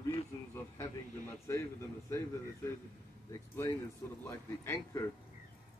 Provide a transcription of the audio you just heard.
Reasons of having the matzeva, they say, they explain, is sort of like the anchor.